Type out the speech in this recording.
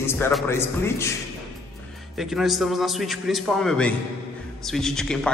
Espera para split. E aqui nós estamos na suíte principal, meu bem. Suíte de quem paga.